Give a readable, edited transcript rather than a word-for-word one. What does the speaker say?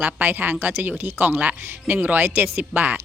รับปลายทางก็จะอยู่ที่กล่องละ 170 บาท